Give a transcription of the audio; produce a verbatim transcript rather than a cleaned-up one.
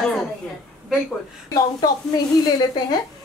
ऐसा नहीं है, बिल्कुल लॉन्ग टॉप में ही ले लेते हैं।